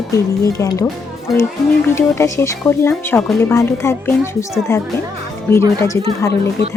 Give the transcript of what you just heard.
পেরিয়ে গেল। তো এখানেই ভিডিওটা শেষ করলাম। সকলে ভালো থাকবেন, সুস্থ থাকবেন। ভিডিওটা যদি ভালো লেগে থাকে।